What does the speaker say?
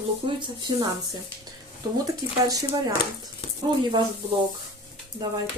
Блокуються фінанси. Тому такий перший варіант. Другий ваш блок. Давайте.